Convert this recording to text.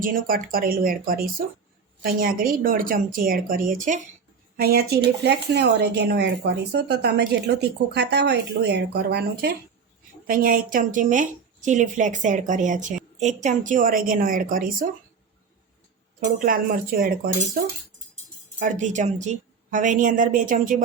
જીનું cut કરેલું add કરીશું. તો અહીંયા આગળ 1.5 ચમચી એડ કરીએ છીએ. અહીંયા ચીલી ફ્લેક્સ ને ઓરેગેનો એડ કરીશું. તો તમે જેટલું તીખું ખાતા હોય એટલું એડ કરવાનું છે. તો અહીંયા 1 ચમચી મેં chilli flakes add કર્યા છે. 1 ચમચી ઓરેગેનો એડ કરીશું. થોડુંક લાલ મરચું એડ કરીશું, અડધી ચમચી. હવે એની અંદર 2 ચમચી.